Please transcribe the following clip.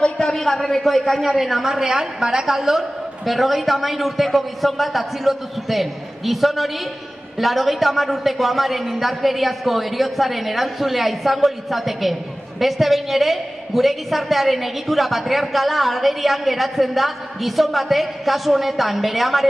22garreneko ekainaren 10ean, Barakaldon, 53 urteko gizon bat atxilotu zuten. Gizon hori, 90 urteko amaren indarkeriazko heriotzaren erantzulea izango litzateke. Beste behin ere, gure gizartearen egitura patriarkala agerian geratzen da gizon batek, kasu honetan bere amaren.